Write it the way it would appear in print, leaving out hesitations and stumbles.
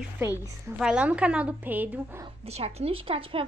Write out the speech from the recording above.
Fez. Vai lá no canal do Pedro, vou deixar aqui no chat pra